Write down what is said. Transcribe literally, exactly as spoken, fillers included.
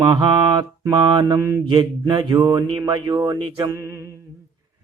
మహాత్మానం యజ్ఞయోనిమయోనిజం.